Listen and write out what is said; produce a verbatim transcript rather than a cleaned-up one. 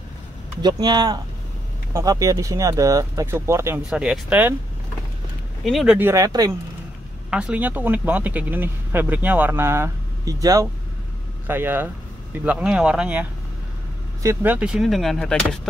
Joknya lengkap ya, di sini ada leg support yang bisa di extend. Ini udah di retrim. Aslinya tuh unik banget nih kayak gini nih. Fabricnya warna hijau kayak di belakangnya warnanya ya. Seat belt di sini dengan head adjuster.